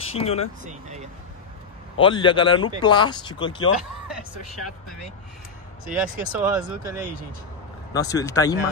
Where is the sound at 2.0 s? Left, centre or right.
Centre.